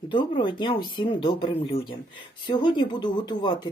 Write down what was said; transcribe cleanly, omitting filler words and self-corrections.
Доброго дня усім добрим людям! Сьогодні буду готувати